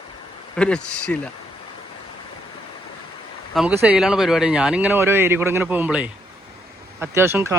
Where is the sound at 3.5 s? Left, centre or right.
Centre.